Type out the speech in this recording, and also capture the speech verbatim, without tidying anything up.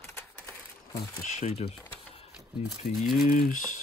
Half a sheet of U P Us.